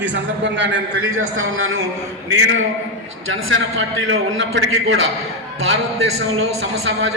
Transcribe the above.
ఈ సందర్భంగా నేను తెలియజేస్తా ఉన్నాను. నేను జనసేన పార్టీలో ఉన్నప్పటికీ కూడా భారతదేశంలో సమసమాజ.